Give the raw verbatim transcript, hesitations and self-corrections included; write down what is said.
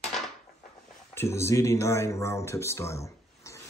To the Z D nine round tip style.